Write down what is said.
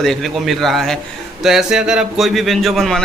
देखने को मिल रहा है। तो ऐसे अगर आप कोई भी बेंजो बनवाना